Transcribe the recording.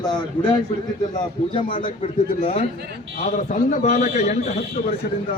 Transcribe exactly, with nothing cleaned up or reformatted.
ಗುಡಿಯಾಗ ಬಿಡ್ತಿದ್ದಿಲ್ಲ, ಪೂಜೆ ಮಾಡ್ಲಕ್ ಬಿಡ್ತಿದ್ದಿಲ್ಲ. ಆದ್ರ ಸಣ್ಣ ಬಾಲಕ ಎಂಟು ಹತ್ತು ವರ್ಷದಿಂದ.